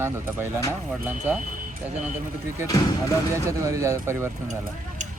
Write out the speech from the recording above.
नाद होता पहिला ना वडिलांचा. त्याच्यानंतर मग ते क्रिकेट हळूहळू याच्यात परिवर्तन झालं.